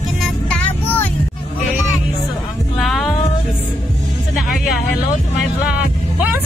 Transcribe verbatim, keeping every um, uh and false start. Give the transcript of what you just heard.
Kinagtabon. Okay, so ang clouds. Unsa na Arya? Hello to my vlog. Hoy,